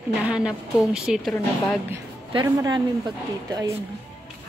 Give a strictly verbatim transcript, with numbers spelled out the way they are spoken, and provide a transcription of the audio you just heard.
Hinahanap kong citro na bag. Pero maraming bag dito. Ayan.